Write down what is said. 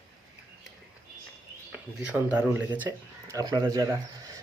ভীষণ দারুণ লেগেছে। আপনারা যারা